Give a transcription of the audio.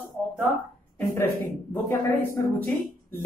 Of the interesting, वो क्या करे, इसमें रुचि।